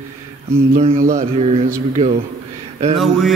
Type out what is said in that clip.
I'm learning a lot here as we go.